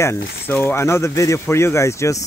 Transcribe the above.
So another video for you guys, just